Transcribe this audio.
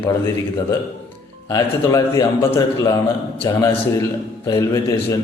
പണിതിരിക്കുന്നത്. 1958 ചങ്ങനാശ്ശേരിയിൽ railway station.